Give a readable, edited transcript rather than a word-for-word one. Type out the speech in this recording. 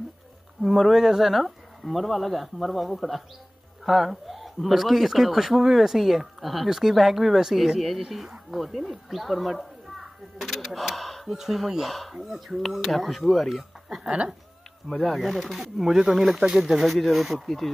मरुए जैसा है ना? मरवा लगा, मरवा वो खड़ा। हाँ, इसकी खुशबू भी वैसी ही है, इसकी महक भी वैसी ही है। जैसी वो होती है ना पीपरमट, ये छुई मुई है। क्या खुशबू आ रही है, है ना? मज़ा आ गया। मुझे तो नहीं लगता कि जगह की ज़रूरत होती है चीज़।